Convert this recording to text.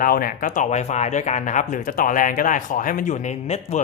เราเนี่ยก็ต่อ Wi-Fi ด้วยกันนะครับ หรือจะต่อแลนก็ได้ขอให้มันอยู่ใน network.